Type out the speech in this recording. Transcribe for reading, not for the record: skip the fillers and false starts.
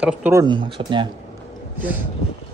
Terus turun maksudnya.